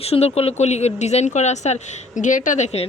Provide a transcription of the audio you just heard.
সুন্দর করে কলি ডিজাইন করা আছে। আর ঘেরটা দেখেন।